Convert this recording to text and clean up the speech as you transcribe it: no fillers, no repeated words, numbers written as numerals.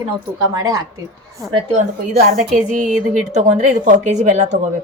ನಾವು ತೂಕ ಮಾಡೇ ಹಾಕ್ತೀವಿ ಪ್ರತಿಯೊಂದಕ್ಕೂ. ಇದು ಅರ್ಧ ಕೆಜಿ ಇದು ಹಿಟ್ಟು ತಗೊಂಡ್ರೆ ಇದು ಪಾವ್ ಕೆಜಿ ಬೆಲ್ಲ ತಗೋಬೇಕು.